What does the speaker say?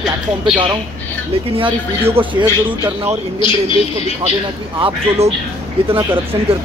Platform पे जा रहा हूँ। लेकिन यार इस वीडियो को शेयर ज़रूर करना और इंडियन रेलवेज को दिखा देना कि आप जो लोग इतना करप्शन करते।